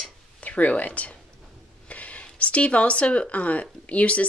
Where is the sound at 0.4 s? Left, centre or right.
Left.